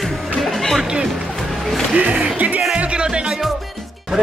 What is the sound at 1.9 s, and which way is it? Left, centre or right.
Speech, right.